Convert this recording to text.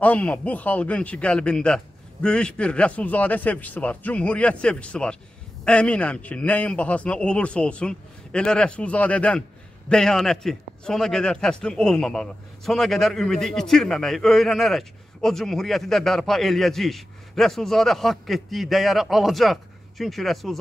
Amma bu xalqın ki qəlbində böyük bir Rəsulzadə sevgisi var, Cümhuriyyət sevgisi var. Əminəm ki, nəyin bahasına olursa olsun, elə Rəsulzadədən dəyanəti, sona qədər təslim olmamağı, sona qədər ümidi itirməməyi öyrənərək o cümhuriyyəti də bərpa eləyəcəyik. Rəsulzadə haqq etdiyi dəyəri alacaq. Çünki Rəsulzadə